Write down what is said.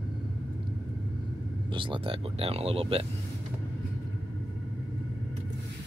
Just let that go down a little bit.